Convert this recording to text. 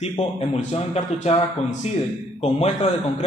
Tipo emulsión encartuchada coincide con muestra de concreto.